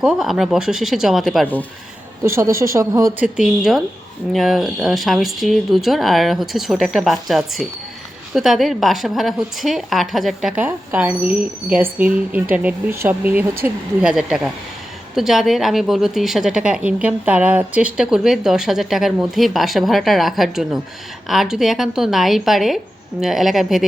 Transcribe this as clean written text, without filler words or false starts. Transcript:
আমরা বছর শেষে জমাতে পারবো। তো সদস্য সংখ্যা হচ্ছে তিনজন, স্বামী স্ত্রী দুজন আর হচ্ছে ছোট একটা বাচ্চা আছে। তো তাদের বাসা ভাড়া হচ্ছে 8,000 টাকা, current bill, gas bill, internet bill সব মিলিয়ে হচ্ছে 2,000 টাকা। তো যাদের আমি বলবো 30,000 টাকা ইনকাম, তারা চেষ্টা করবে 10,000 টাকার মধ্যেই বাসা ভাড়াটা রাখার জন্য। আর যদি একান্ত নাই পারে, এলাকায় ভেদে।